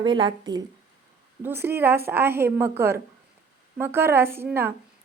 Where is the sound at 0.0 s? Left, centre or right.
Centre.